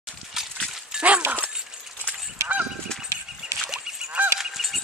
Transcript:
Rambo.